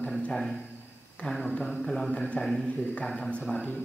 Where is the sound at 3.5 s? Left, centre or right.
Left.